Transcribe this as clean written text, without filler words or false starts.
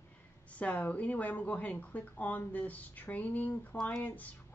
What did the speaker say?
So anyway, I'm gonna go ahead and click on this training clients.